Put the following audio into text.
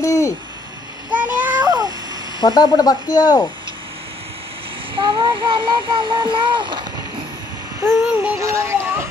फटाफट भाग के आओ।